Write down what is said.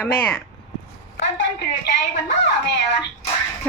แม่ เพิ่นถือใจเพิ่นบ่แม่วะ